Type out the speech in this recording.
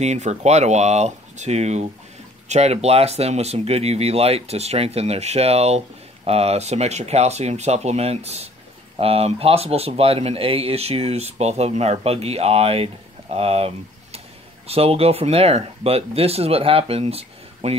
For quite a while to try to blast them with some good UV light to strengthen their shell, some extra calcium supplements, possible some vitamin A issues. Both of them are buggy-eyed. So we'll go from there. But this is what happens when you